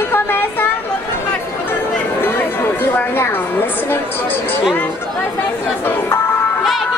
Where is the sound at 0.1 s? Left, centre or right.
Left.